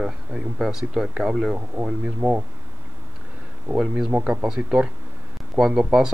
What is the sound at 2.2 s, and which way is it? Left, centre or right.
Speech, right.